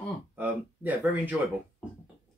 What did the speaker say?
Yeah, very enjoyable.